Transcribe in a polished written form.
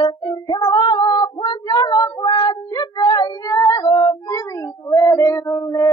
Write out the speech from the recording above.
ခင်တော်ကိုဖွင့်ပြလို့ကွယ်ချစ်တဲ့ရဲ့ကိုပြည့်သွဲတယ်လေ။